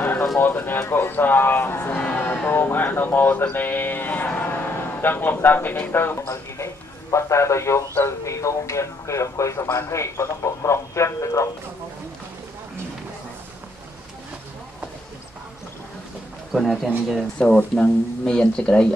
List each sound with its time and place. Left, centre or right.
0.0 s a sound: left
0.4 s speech: left
3.4 s sheep: left
4.4 s music: left
5.9 s speech: left
6.2 s a man's voice: left
16.5 s speech: centre
17.4 s speech: centre